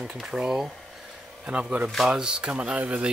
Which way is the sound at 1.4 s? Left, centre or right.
Right.